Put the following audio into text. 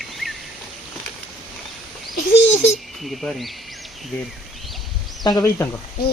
இங்கே பாருங்க வேல். தங்க வை தங்கம்.